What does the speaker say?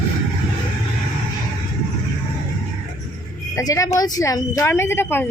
যেটা বলছিলাম, জন্মে যেটা।